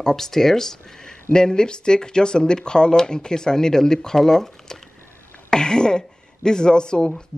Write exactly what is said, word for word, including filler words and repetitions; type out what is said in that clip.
Upstairs. Then lipstick, just a lip color in case I need a lip color. This is also